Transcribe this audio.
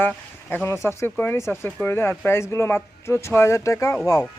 এখনও সাবস্ক্রাইব করেনি, সাবস্ক্রাইব করে দেন। আর প্রাইসগুলো মাত্র 6000 টাকা। ওয়াও।